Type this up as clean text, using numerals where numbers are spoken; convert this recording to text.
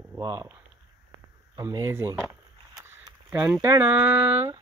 Wow, amazing. Ton.